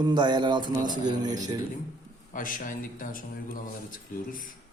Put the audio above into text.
Bunu da ayarlar altında nasıl görünüyor gösterelim. Aşağı indikten sonra uygulamaları tıklıyoruz.